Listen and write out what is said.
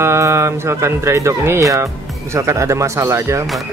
Misalkan dry dock ini ya, misalkan ada masalah aja.